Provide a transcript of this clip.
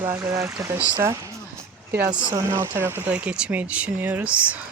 Var arkadaşlar. Biraz sonra o tarafa da geçmeyi düşünüyoruz.